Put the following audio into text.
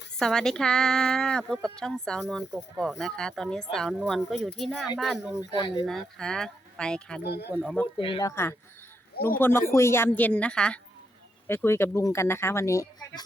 สวัสดีค่ะพบกับช่องสาวนวลกกอกนะคะ ตอนนี้สาวนวลก็อยู่ที่หน้าบ้านลุงพลนะคะ ไปค่ะลุงพลออกมาคุยแล้วค่ะ ลุงพลมาคุยยามเย็นนะคะ ไปคุยกับลุงกันนะคะ วันนี้